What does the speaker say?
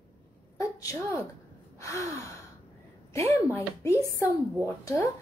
A jug. There might be some water.